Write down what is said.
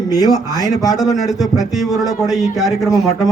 మేము ఆయన బాటలో నడుస్తూ ప్రతి ఊరిలో కూడా ఈ కార్యక్రమం.